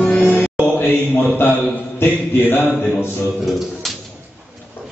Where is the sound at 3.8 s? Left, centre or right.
Centre.